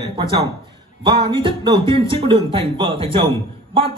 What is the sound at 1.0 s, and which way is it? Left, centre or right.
A man's voice, centre.